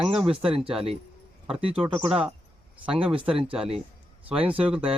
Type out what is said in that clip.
సంఘం విస్తరించాలి, ప్రతి చోట కూడా సంఘం విస్తరించాలి, స్వయం సేవకులు తయారు.